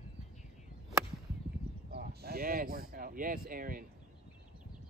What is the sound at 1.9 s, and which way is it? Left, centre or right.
Speech, right.